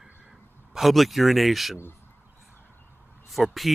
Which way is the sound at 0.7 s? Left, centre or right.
Centre.